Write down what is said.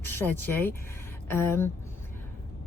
Trzeciej.